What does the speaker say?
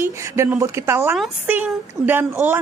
Dan membuat kita langsing dan.